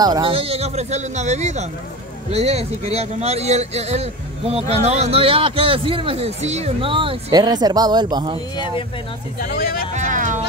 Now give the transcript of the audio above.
Yo llegué a ofrecerle una bebida. Le dije si quería tomar y él como que no llegaba qué decirme, si sí o no. Sí. Es reservado él, ajá. Sí, es bien penoso. Ya lo voy a ver.